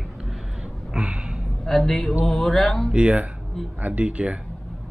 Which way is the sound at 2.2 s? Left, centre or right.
Centre.